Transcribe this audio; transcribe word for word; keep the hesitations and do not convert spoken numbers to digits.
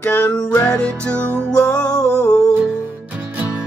And ready to roll.